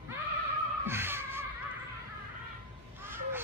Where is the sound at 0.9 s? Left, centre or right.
Centre.